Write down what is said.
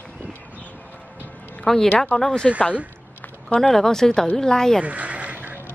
Con gì đó, con đó con sư tử. Con đó là con sư tử lion.